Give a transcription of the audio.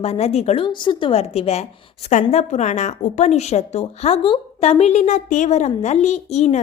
ನದಿಗಳು ಸುತ್ತುವರೆದಿವೆ. ಸ್ಕಂದ ಪುರಾಣ, ಉಪನಿಷತ್ತು ಹಾಗೂ ತಮಿಳಿನ ತೇವರಂನಲ್ಲಿ ಈ